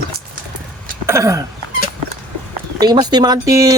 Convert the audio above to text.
Imas ti mangan ti.